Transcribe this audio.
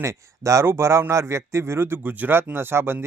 અને દારૂ ભરાવનાર વ્યક્તિ વિરુદ્ધ ગુજરાત નશાબંધી.